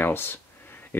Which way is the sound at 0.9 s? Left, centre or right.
Left.